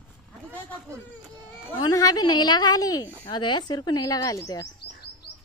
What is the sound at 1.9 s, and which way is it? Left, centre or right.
Speech, left.